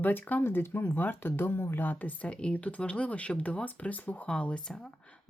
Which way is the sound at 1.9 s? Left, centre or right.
Left.